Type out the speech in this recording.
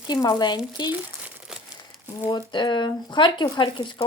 Такий маленький. Вот. Харків, Харківська.